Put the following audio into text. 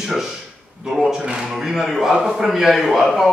Pišeš določenemu novinarju ali pa premierju ali pa.